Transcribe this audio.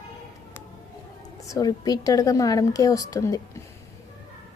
So రిపీటెడ్గా మేడంకే వస్తుంది.